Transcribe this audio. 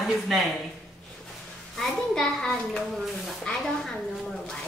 His name. I think I have no more. I don't have no more.